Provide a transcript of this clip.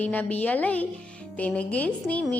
બિયા લઈ તેને ગેસની.